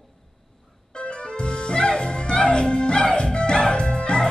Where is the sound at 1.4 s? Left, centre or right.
Left.